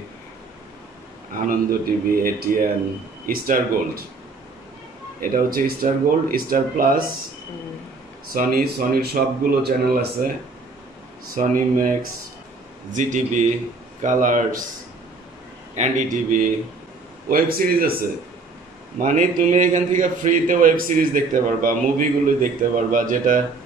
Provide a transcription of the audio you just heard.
Ananda TV, ATN, Star Gold, এটা হচ্ছে Star Gold, Star Plus, Sony, সনির সবগুলো channel আছে, Sony Max, Zee TV, Colors, NDTV, web series আছে। মানে তুমি এখান থেকে ফ্রিতে ওয়েব সিরিজ দেখতে পারবা, মুভিগুলো দেখতে পারবা, যেটা।